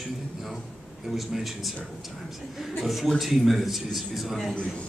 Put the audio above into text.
It? No? It was mentioned several times. But 14 minutes is unbelievable.